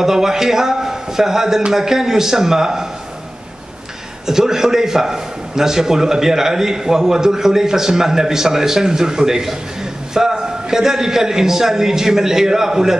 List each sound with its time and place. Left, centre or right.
0.0 s a man's voice: centre
4.3 s a man's voice: centre